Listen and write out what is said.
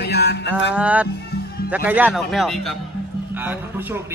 จักรยานออกแล้ว กับท่านผู้โชคดี